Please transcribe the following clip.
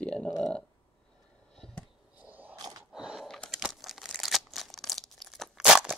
I know that.